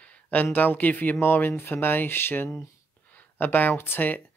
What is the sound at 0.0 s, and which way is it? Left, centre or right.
Speech, left.